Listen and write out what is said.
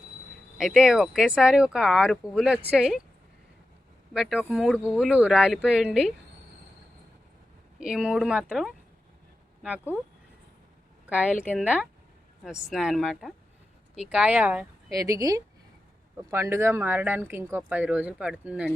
అయితే ఒకేసారి ఒక 6 పువ్వులు వచ్చాయి. బట్ ఒక 3 పువ్వులు రాలిపోయండి. ఈ 3 మాత్రం నాకు కాయల కింద వస్తున్నాయి అన్నమాట. ఈ కాయ ఎదిగి పండుగ మారడానికి ఇంకో 10 రోజులు పడుతుందండి.